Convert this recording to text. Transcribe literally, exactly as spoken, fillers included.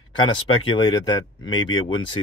Kind of speculated that maybe it wouldn't see